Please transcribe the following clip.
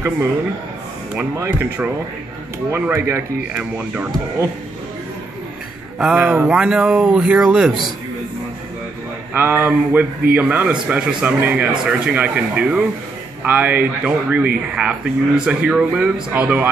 Moon, 1 Mind Control, 1 Raigeki, and 1 Dark Hole. Why no Hero Lives? With the amount of special summoning and searching I can do, I don't really have to use a Hero Lives, although